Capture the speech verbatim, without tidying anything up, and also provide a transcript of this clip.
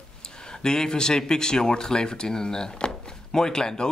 De J V C Pixio wordt geleverd in een uh, mooi klein doosje.